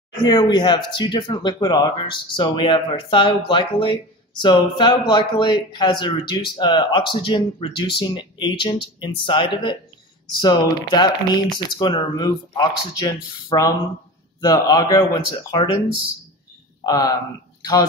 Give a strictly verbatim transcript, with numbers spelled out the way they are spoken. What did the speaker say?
Here we have two different liquid agars. So we have our thioglycolate. So thioglycolate has a reduced uh, oxygen reducing agent inside of it. So that means it's going to remove oxygen from the agar once it hardens, um, causing